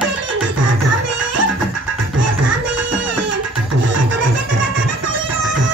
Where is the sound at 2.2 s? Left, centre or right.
Right.